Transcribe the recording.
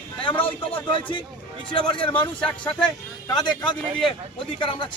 তাই আমরা ঐক্যবদ্ধ হয়েছি, পিছিয়ে বর্গের মানুষ একসাথে কাঁধে কাঁধ মিলিয়ে অধিকার আমরা।